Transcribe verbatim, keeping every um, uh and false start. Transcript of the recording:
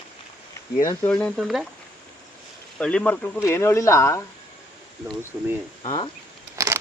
ಏನಂತ ಹೇಳಿ ಅಂತಂದ್ರೆ? ಹಳ್ಳಿ ಮಾಡ್ಕೊಂಡು ಏನು ಹೇಳಿಲ್ಲ. ಲವ್ ಸುನಿ. ಹಾ.